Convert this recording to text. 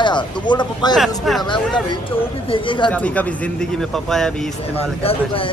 तो बोला papaya juice पीना, मैं बोला भाई वो भी फेंकेगा। कभी कभी जिंदगी में पपाया भी इस्तेमाल करना चाहिए।